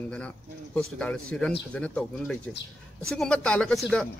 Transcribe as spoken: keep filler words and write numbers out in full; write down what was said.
ꯍꯣꯁꯄꯤꯇꯥꯜ ꯑꯁꯤ ꯔꯟ ꯐꯖꯅ ꯇꯧꯗꯨꯅ ꯂꯩꯖꯩ꯫ ꯑꯁꯤꯒꯨꯝꯕ ꯇꯥꯂꯛ ꯑꯁꯤꯗ।